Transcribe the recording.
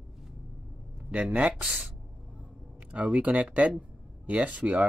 Then next, are we connected? Yes, we are.